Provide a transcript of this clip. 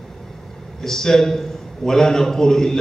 It said, وَلَا نَقُولُ إِلَّا.